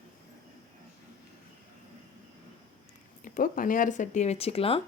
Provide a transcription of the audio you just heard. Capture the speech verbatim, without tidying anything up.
இப்போது பணியார சட்டியை வச்சுக்கலாம்.